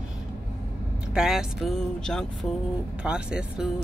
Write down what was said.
Fast food, junk food, processed food.